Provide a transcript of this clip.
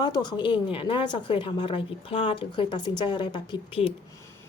ว่าตัวเขาเองเนี่ยน่าจะเคยทำอะไรผิดพลาด หรือเคยตัดสินใจอะไรแบบผิดๆ